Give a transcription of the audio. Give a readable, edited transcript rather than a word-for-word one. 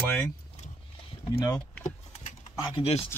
Lane, you know, I can just